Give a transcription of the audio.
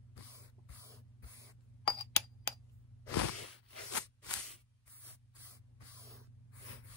(no speech)